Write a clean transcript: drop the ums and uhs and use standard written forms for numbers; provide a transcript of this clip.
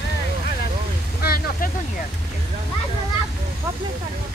No tego nie. Po plecach.